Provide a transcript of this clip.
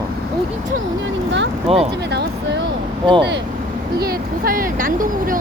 2005년인가 그때쯤에 나왔어요. 근데 그게 도살 난동 우려.